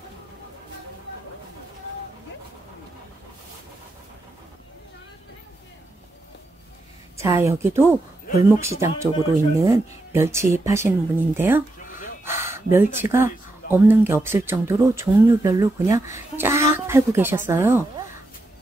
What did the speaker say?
자, 여기도 골목시장 쪽으로 있는 멸치 파시는 분인데요. 멸치가 없는 게 없을 정도로 종류별로 그냥 쫙 팔고 계셨어요.